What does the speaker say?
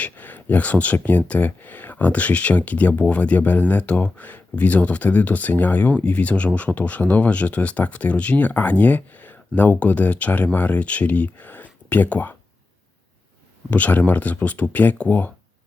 Jak są trzepnięte antychrześcijanki diabłowe, diabelne, to widzą to wtedy, doceniają i widzą, że muszą to uszanować, że to jest tak w tej rodzinie, a nie na ugodę czary mary, czyli piekła. Bo czary mary to jest po prostu piekło.